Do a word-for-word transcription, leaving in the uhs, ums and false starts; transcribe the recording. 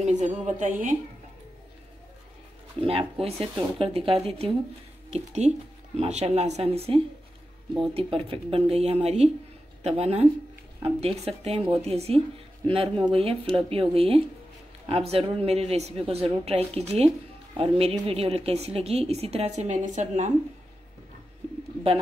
में ज़रूर बताइए। मैं आपको इसे तोड़कर दिखा देती हूँ कितनी माशाल्लाह आसानी से बहुत ही परफेक्ट बन गई है हमारी तवा नान। आप देख सकते हैं बहुत ही ऐसी नरम हो गई है, फ्लफी हो गई है। आप ज़रूर मेरी रेसिपी को ज़रूर ट्राई कीजिए और मेरी वीडियो कैसी लगी, इसी तरह से मैंने सब नान बना।